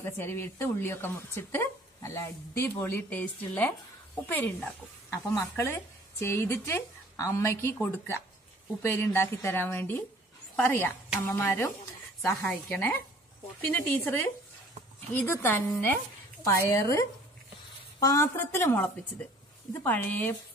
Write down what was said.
ചെരുവിട്ട് ഉള്ളിയൊക്കെ മുറിച്ചിട്ട് നല്ല അടിപൊളി ടേസ്റ്റുള്ള ഉപ്പേരി ഉണ്ടാക്കും. അപ്പൊ മക്കള് ചെയ്തിട്ട് അമ്മയ്ക്ക് കൊടുക്കുക, ഉപ്പേരി ഉണ്ടാക്കി തരാൻ വേണ്ടി പറയാ. അമ്മമാരും സഹായിക്കണേ. പിന്നെ ടീച്ചർ ഇത് തന്നെ പയറ് പാത്രത്തിൽ മുളപ്പിച്ചത്. ഇത് പഴയ